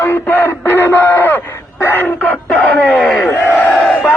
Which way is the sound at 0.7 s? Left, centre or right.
Left.